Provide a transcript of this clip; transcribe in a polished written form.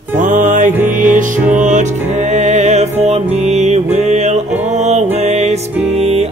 Why he should care for me will always be.